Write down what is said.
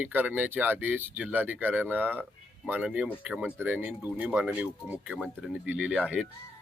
करण्याचे आदेश जिल्हाधिकाऱ्यांना माननीय मुख्यमंत्र्यांनी, दोन्ही माननीय उपमुख्यमंत्र्यांनी दिलेले आहेत.